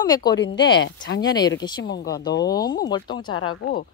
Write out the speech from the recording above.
맥골인데 작년에 이렇게 심은 거 너무 멀똥 잘하고.